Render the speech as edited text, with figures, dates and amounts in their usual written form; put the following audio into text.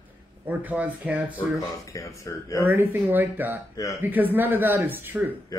Or cause cancer. Or cause cancer, yeah. Or anything like that. Yeah. Because none of that is true. Yeah.